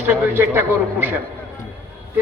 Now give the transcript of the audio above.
দুই চারটা গরু পুষেন।